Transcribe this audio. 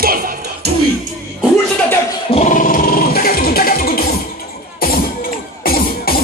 Roule sur ta tête.